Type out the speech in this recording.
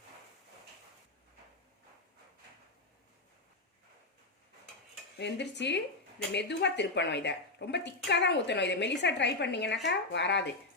வெந்துருச்சு. இதை மெதுவாக திருப்பணும். இதை ரொம்ப திக்காக தான் ஊற்றணும். இதை மெலிசாக ட்ரை பண்ணிங்கனாக்கா வராது.